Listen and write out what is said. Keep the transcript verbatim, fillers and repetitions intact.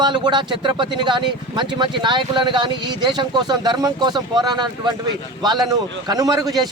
వాళ్ళు కూడా ఛత్రపతిని కానీ, మంచి మంచి నాయకులను కానీ, ఈ దేశం కోసం, ధర్మం కోసం పోరాడినటువంటివి వాళ్ళను కనుమరుగు చేసి.